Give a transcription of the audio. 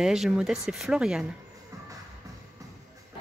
Le modèle, c'est Floriane.